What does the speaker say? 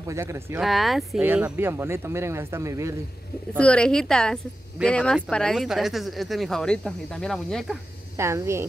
Pues ya creció. Ah, sí. Ahí anda bien bonito, miren, ahí está mi Billy. Su orejita tiene más paradita. Este es mi favorito. Y también la muñeca. También.